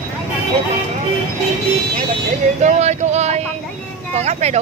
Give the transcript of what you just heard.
Cô ơi, cô ơi, còn ốc đầy đủ.